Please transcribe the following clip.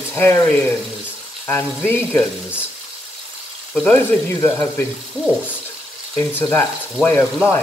Vegetarians and vegans. For those of you that have been forced into that way of life,